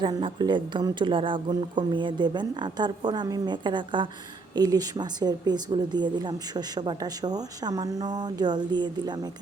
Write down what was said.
রান্না করলে একদম চুলার আগুন কমিয়ে দেবেন। আর তারপর আমি মেখে রাখা ইলিশ মাছের পিসগুলো দিয়ে দিলাম শস্য বাটা সহ, সামান্য জল দিয়ে দিলাম।